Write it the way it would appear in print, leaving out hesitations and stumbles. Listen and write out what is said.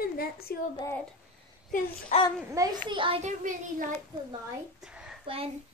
And that's your bed. Because mostly I don't really like the light when.